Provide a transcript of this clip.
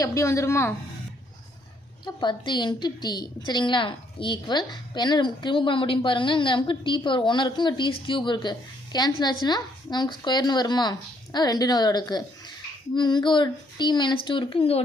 அப்படியே வந்துடுமா? 10 into D, சரிங்களா? ஈக்குவல். இப்போ என்ன ரிமூவ் பண்ண முடியும் பாருங்கள். இங்கே நமக்கு D power one இருக்குது, இங்கே டி கியூப் இருக்குது. கேன்சல் ஆச்சுன்னா நமக்கு ஸ்கொயர்னு வருமா? ரெண்டுன்னு ஒரு அடுக்கு. இங்கே ஒரு D minus two இருக்குது, இங்கே.